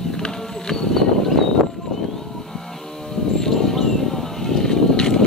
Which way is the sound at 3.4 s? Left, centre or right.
Centre.